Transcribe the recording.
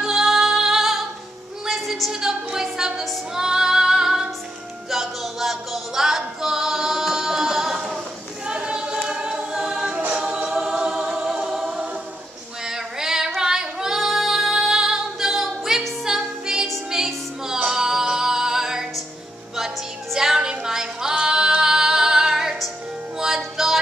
Listen to the voice of the swamps. Guggle, uggle, uggle. Where'er I roam, the whips of fate may smart, but deep down in my heart, one thought.